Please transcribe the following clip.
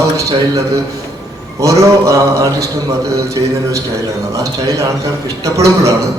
ഒരു സ്റ്റൈലിൽ അത് ഓരോ ആർട്ടിസ്റ്റും അത് ചെയ്യുന്നതിനൊരു സ്റ്റൈലാണ്. ആ സ്റ്റൈൽ ആൾക്കാർക്ക് ഇഷ്ടപ്പെടുമ്പോഴാണ്.